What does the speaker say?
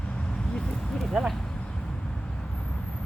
20เท่าไหร่